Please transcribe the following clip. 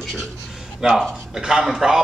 Now, a common problem.